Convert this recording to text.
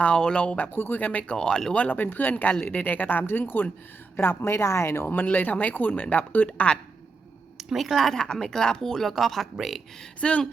เราแบบคุยๆกันไปก่อน หรือว่าเราเป็นเพื่อนกันหรือใดๆก็ตามซึ่งคุณรับไม่ได้เนอะมันเลยทำให้คุณเหมือนแบบอึดอัด ไม่กล้าถามไม่กล้าพูดแล้วก็พักเบรก ซึ่ง